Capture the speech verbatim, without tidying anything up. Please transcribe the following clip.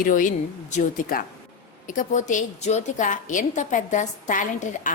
Heroine Jyothika. ఇకపోతే జ్యోతిక ఎంత పెద్ద టాలెంటెడ్.